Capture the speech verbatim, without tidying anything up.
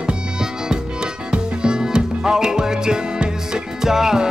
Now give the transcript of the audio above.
Ah ouais, musique.